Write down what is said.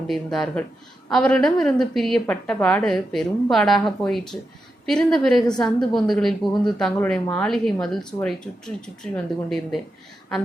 கொண்டிருந்தார்கள். அவர்களிடமிருந்து பிரியப்பட்ட பாடு பெரும் பாடாக போயிற்று. பிரிந்த பிறகு சந்து பொந்துகளில் புகுந்து தங்களுடைய மாளிகை மதில் சுவரை சுற்றி சுற்றி வந்து கொண்டிருந்தேன். அந்த